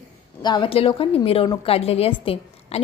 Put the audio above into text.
गावातल्या लोकांनी मिरवणूक काढलेली असते आणि.